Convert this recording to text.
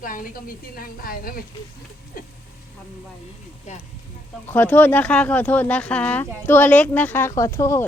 กลางนี่ก็มีที่นั่งได้นะแม่ ทำไว้ จ้ะ ขอโทษนะคะ ขอโทษนะคะ ตัวเล็กนะคะ ขอโทษ